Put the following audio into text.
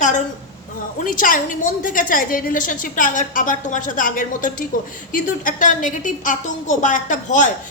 কারণ উনি চায়, উনি মন থেকে চায় যে এই রিলেশনশিপটা আবার তোমার সাথে আগের মতো ঠিক হোক, কিন্তু একটা নেগেটিভ আতঙ্ক বা একটা ভয়।